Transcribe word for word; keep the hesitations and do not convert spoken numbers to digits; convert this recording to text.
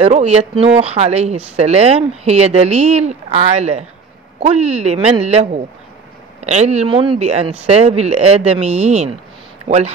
رؤية نوح عليه السلام هي دليل على كل من له علم بأنساب الآدميين.